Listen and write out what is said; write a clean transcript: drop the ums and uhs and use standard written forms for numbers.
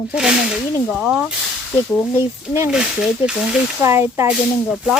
Txog rau 21 22, ces kuv nqis, nej nqis tsev ces kuv nqis fais tas ces 24